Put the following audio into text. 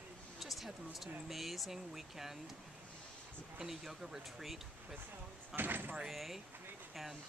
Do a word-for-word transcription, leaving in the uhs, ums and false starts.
Just had the most amazing weekend in a yoga retreat with Anna Poirier and